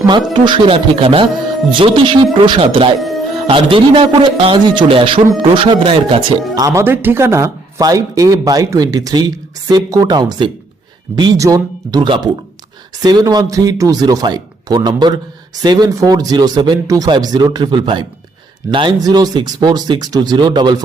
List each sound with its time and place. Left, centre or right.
0.3 s a man's voice: right